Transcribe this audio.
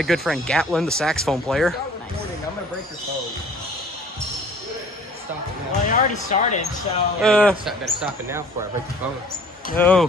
Good friend Gatlin, the saxophone player. Nice. I'm gonna break your phone. Stop it now. Well, you already started, so. Better stop it now before I break the phone. No.